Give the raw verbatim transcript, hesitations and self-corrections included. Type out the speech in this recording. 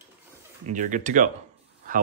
And you're good to go.